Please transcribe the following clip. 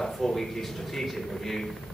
That 4-weekly strategic review.